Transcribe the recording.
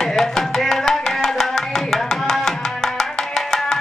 10 வகை தானியமா.